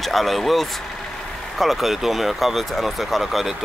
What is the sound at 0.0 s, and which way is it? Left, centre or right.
Speech, centre.